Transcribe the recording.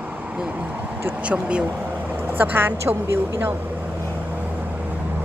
นี่จุดชมวิว สะพานชมวิวพี่น้อง